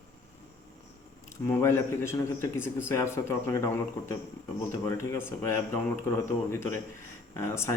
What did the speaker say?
Mobile অ্যাপ্লিকেশনের ক্ষেত্রে কিছু কিছু অ্যাপস হয়তো আপনাকে ডাউনলোড করতে বলতে পারে, ঠিক আছে? বা অ্যাপ ডাউনলোড করে হয়তো ওর ভিতরে সাইন।